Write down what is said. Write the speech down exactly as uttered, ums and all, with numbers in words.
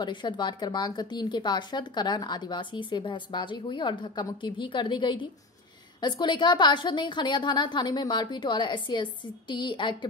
परिषद वार्ड क्रमांक तीन के पार्षद करण आदिवासी से बहसबाजी हुई और धक्का मुक्की भी कर दी गई थी। इसको लेकर पार्षद ने खनियाधाना थाने में मारपीट और S C S T act.